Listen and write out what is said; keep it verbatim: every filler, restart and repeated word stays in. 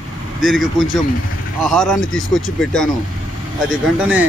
దీనికి కొంచెం ఆహారాన్ని తీసుకొచ్చి పెట్టాను. అది వెంటనే.